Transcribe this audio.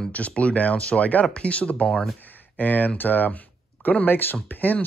Just blew down. So I got a piece of the barn and going to make some pin